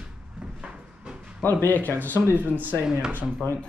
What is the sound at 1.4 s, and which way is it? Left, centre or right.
Speech, left.